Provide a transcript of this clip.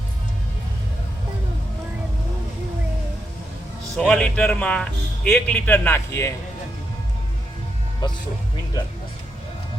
100 લીટરમાં 1 litre નાખીએ, 200 quintal.